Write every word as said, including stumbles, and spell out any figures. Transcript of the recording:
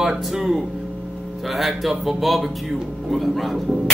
Part two to Hacked Up for Barbecue. Well, that rhymes.